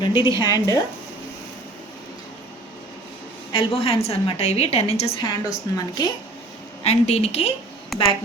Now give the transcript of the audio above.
ఇది hand, elbow hands అనమాట. ఇవి 10 ఇంచెస్ హ్యాండ్ వస్తుంది మనకి. అండ్ దీనికి బ్యాక్.